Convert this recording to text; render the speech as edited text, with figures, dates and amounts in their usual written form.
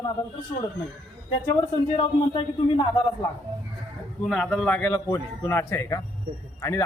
नादाला तर सोडत नाही. त्याच्यावर संजय राऊत म्हणताय की तुम्ही नादालाच लागा. तू नादाला लागायला कोण आहे? तू नाचा आहे का? आणि